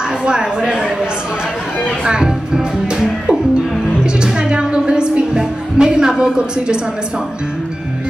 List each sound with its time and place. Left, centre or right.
0.2 s a woman's voice: centre
2.0 s speech: centre
4.0 s music: centre